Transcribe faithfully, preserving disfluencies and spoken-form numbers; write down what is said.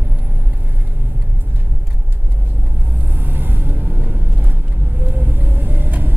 (no speech)